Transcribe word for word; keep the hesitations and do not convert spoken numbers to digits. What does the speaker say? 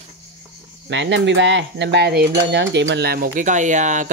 Mã năm mươi ba, năm mươi ba thì em lên cho anh chị mình là một cái cây.